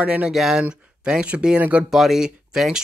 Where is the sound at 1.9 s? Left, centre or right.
Centre.